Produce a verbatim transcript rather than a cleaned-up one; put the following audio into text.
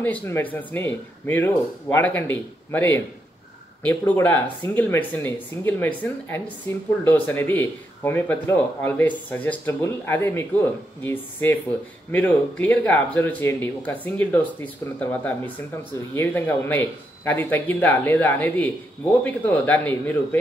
Combination మెడిసిన్స్ని మీరు వాడకండి. మరి ఎప్పుడు కూడా single మెడిసిన్ని single medicine and simple dose అనేది హోమియోపతిలో ఆల్వేస్ సజెస్టబుల్. అదే మీకు ఈ సేఫ్. మీరు క్లియర్గా అబ్జర్వ్ చేయండి, ఒక సింగిల్ డోస్ తీసుకున్న తర్వాత మీ సిమ్టమ్స్ ఏ విధంగా ఉన్నాయి, అది తగ్గిందా లేదా అనేది ఓపికతో దాన్ని మీరు.